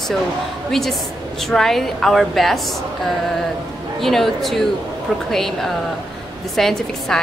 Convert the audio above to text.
So we just try our best, to proclaim the scientific.